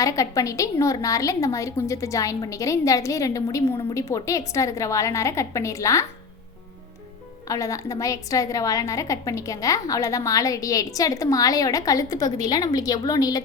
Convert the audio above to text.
நாரை கட் பண்ணிவிட்டு இன்னொரு நாரில் இந்த மாதிரி குஞ்சத்தை ஜாயின் பண்ணிக்கிறேன். இந்த இடத்துலயே 2 முடி 3 முடி போட்டு எக்ஸ்ட்ரா இருக்கிற வாழை நாரை கட் பண்ணிடலாம். அவ்வளோதான். இந்த மாதிரி எக்ஸ்ட்ரா இருக்கிற வாழை நாரை கட் பண்ணிக்கோங்க. அவ்வளோதான், மாலை ரெடி ஆகிடுச்சு. அடுத்து மாலையோட கழுத்து பகுதியில் நம்மளுக்கு எவ்வளோ நீள